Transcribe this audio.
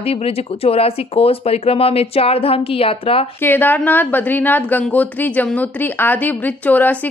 Bridge 84 कोस परिक्रमा में चार धाम की यात्रा, केदारनाथ, बद्रीनाथ, गंगोत्री, जमुनोत्री आदि ब्रिज 84।